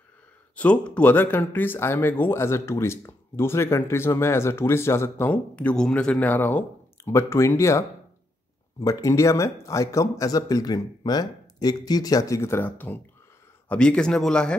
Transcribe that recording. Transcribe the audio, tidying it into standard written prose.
So to other countries I may go as a tourist, दूसरे countries में मैं as a tourist जा सकता हूँ जो घूमने फिरने आ रहा हो। बट इंडिया में I come as a pilgrim, मैं एक तीर्थयात्री की तरह आता हूँ। अब ये किसने बोला है?